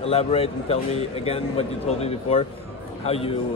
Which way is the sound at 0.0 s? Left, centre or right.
Centre.